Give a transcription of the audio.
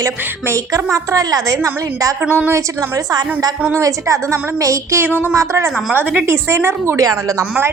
Maker മാത്രമല്ല, അതായത് നമ്മൾ ഉണ്ടാക്കണമെന്ന് വെച്ചിട്ട്, നമ്മളൊരു സാധനം ഉണ്ടാക്കണമെന്ന് വെച്ചിട്ട് അത് നമ്മൾ മേക്ക് ചെയ്യുന്നു മാത്രമല്ല, നമ്മളതിന്റെ ഡിസൈനറും കൂടിയാണല്ലോ. നമ്മളായിട്ട്.